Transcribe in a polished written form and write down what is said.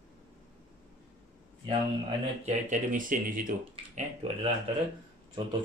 Yang mana tiada mesin di situ. Itu adalah antara contoh.